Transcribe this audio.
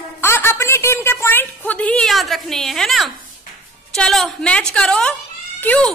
और अपनी टीम के पॉइंट खुद ही याद रखने हैं, है ना। चलो मैच करो। क्यू।